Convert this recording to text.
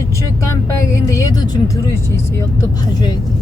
쭉 깜빡이. 근데 얘도 좀 들어올 수 있어. 옆도 봐줘야 돼.